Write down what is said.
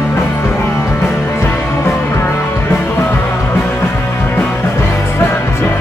(no speech)